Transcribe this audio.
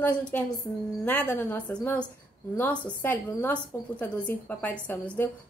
Nós não tivermos nada nas nossas mãos, nosso cérebro, nosso computadorzinho que o Papai do Céu nos deu,